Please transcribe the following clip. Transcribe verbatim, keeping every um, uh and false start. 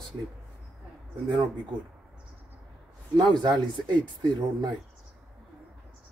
Sleep. And then I'll be good. Now it's early, it's eight, still or nine.